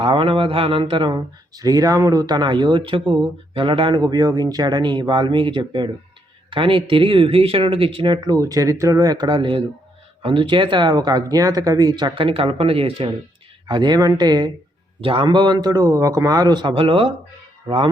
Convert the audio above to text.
రావణవధ అనంతరం శ్రీరాముడు తన అయోధ్యకు వెళ్ళడానికి ఉపయోగించాడని వాల్మీకి చెప్పాడు. కానీ తిరిగి విభీషణుడికి ఇచ్చినట్లు చరిత్రలో ఎక్కడా లేదు. అందుచేత ఒక అజ్ఞాత కవి చక్కని కల్పన చేశాడు. అదేమంటే, జాంబవంతుడు ఒకమారు సభలో.